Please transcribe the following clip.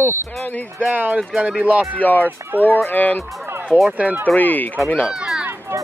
And he's down. It's going to be lost yards. 4th and 3 coming up.